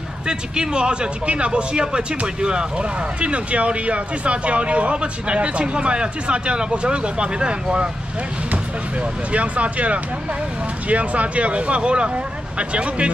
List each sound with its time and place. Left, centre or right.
0.3 s speech: right
9.3 s speech: right